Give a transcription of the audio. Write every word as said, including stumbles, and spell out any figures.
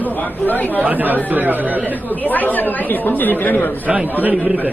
கொஞ்சம் நீ பின்னாடி வா. பின்னாடி இவர் இருக்காரு.